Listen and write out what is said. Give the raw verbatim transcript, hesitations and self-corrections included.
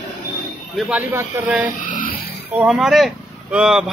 नेपाली बात कर रहे हैं। और हमारे।